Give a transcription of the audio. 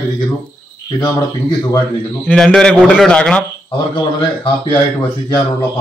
ഇരിക്കുന്നു. പിന്നെ നമ്മുടെ പിങ്കി സുഖമായിട്ടിരിക്കുന്നു. ഇനി രണ്ടുപേരെ കൂട്ടിലോട്ടാക്കണം. അവർക്ക് വളരെ ഹാപ്പി ആയിട്ട് വസിക്കാനുള്ള.